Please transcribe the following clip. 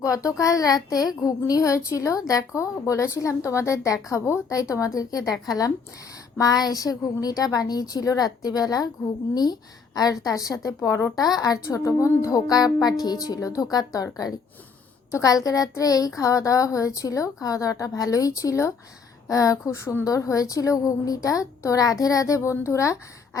গতকাল রাতে ঘুগনি হয়েছিল, দেখো বলেছিলাম তোমাদের দেখাবো, তাই তোমাদেরকে দেখালাম। মা এসে ঘুগনিটা বানিয়েছিল রাত্রিবেলা, ঘুগনি আর তার সাথে পরোটা, আর ছোটো বোন ধোকা পাঠিয়েছিল, ধোকার তরকারি। তো কালকে রাত্রে এই খাওয়া দাওয়া হয়েছিল, খাওয়া দাওয়াটা ভালোই ছিল, খুব সুন্দর হয়েছিল ঘুগনিটা। তো রাধে রাধে বন্ধুরা।